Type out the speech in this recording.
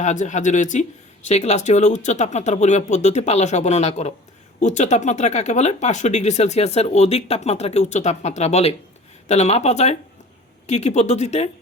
হাজির হয়েছি। সেই ক্লাসটি হলো উচ্চ তাপমাত্রা পরিমাপ পদ্ধতি পাল্লা সহ বর্ণনা করো। উচ্চ তাপমাত্রা কাকে বলে? 500 ডিগ্রি সেলসিয়াসের অধিক তাপমাত্রাকে উচ্চ তাপমাত্রা বলে। তাহলে মাপা যায় কি কি পদ্ধতিতে?